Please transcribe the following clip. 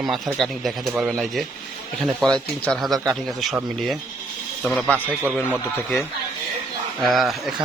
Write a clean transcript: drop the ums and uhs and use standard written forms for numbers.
মাথার কাটিং দেখাতে পারবে না। এই যে এখানে প্রায় 3-4 হাজার কাটিং আছে সব মিলিয়ে। তোমরা বাছাই করবে এর মধ্যে থেকে। এখানে।